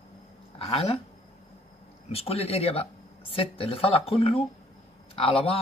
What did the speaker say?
على مش كل ال area بقى، 6 اللي طالع كله على بعض.